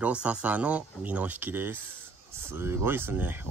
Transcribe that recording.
白笹の身の引きです。すごいですね。